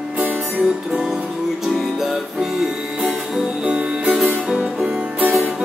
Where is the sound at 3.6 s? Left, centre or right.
Right.